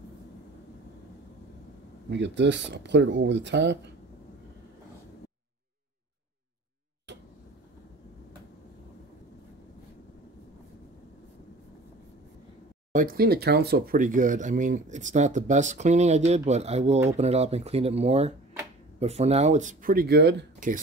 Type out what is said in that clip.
Let me get this, I'll put it over the top. I cleaned the console pretty good. I mean, it's not the best cleaning I did, but I will open it up and clean it more. But for now, it's pretty good. Okay,